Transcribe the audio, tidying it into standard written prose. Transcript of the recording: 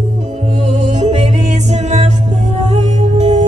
Maybe it's enough that I.